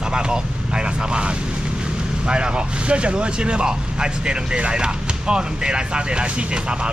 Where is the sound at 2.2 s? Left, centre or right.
Right.